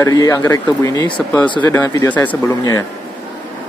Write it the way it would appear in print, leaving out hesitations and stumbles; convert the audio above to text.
Dari anggrek tebu ini sesuai dengan video saya sebelumnya ya.